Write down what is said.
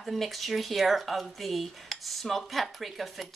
The mixture here of the smoked paprika for